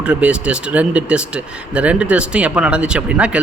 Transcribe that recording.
Based test, ரெண்டு test. இந்த ரெண்டு டெஸ்ட்டும் எப்போ நடந்துச்சு அப்படின்னா